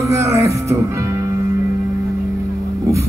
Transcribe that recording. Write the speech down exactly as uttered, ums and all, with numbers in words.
Lehto.